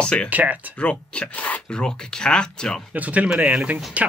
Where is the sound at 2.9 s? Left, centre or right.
Right.